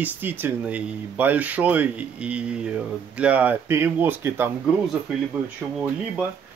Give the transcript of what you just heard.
Вместительный, большой и для перевозки там грузов или чего-либо.